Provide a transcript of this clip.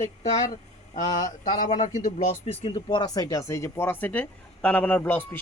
প্রত্যেকটার তানাবানার কিন্তু blouse piece কিন্তু পরা সাইডে আছে। এই যে পরা সাইডে তানাবানার ব্লাউজ পিস।